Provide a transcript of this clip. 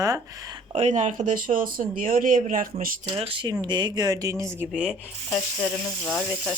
Oyun arkadaşı olsun diye oraya bırakmıştık. Şimdi gördüğünüz gibi taşlarımız var ve taş.